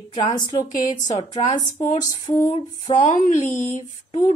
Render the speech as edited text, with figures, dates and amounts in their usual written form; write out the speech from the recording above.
Translocates or transports food from leaf to